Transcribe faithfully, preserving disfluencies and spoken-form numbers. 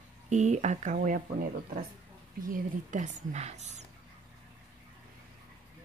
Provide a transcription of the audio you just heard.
Y acá voy a poner otras piedritas más.